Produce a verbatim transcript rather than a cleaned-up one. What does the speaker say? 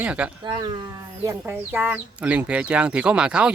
อะกะ ก็เลี้ยงแพจ้าง เลี้ยงแพจางที่เขามาเขา